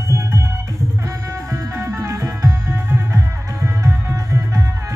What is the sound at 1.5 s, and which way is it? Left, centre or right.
Music, right.